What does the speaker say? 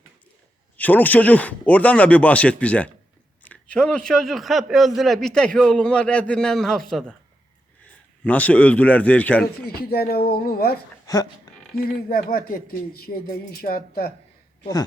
Çoluk çocuk oradan da bir bahset bize. Çoluk çocuk hep öldüler. Bir tek oğlum var Edirne'nin Hafsa'da. Nasıl öldüler derken İki tane oğlu var. Biri vefat etti şeyde inşaatta.